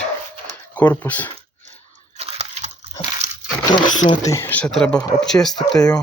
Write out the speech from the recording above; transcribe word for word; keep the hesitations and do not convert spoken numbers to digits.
Корпус трьохсотий, ще треба обчистити його.